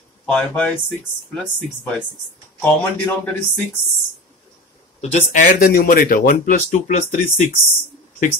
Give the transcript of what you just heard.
5 by 6 plus 6 by 6. Common denominator is 6. So just add the numerator. 1 plus 2 plus 3, 6. 6.